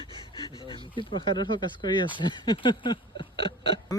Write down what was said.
C প্ৰসাদত focus কৰি আছে। আমি।